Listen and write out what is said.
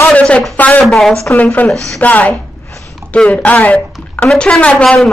Oh, there's like fireballs coming from the sky. Dude, alright. I'm gonna turn my volume